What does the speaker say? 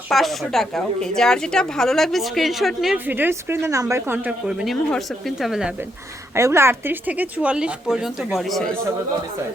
500 টাকা। ওকে, যার যেটা ভালো লাগবে স্ক্রিনশট নিয়ে ভিডিও স্ক্রিনের নাম্বার কন্ট্যাক্ট করবেন। ইমো হোয়াটসঅ্যাপ কিন্তু অ্যাভেলেবেল। আর এগুলো 38 থেকে 44 পর্যন্ত body size. Body size.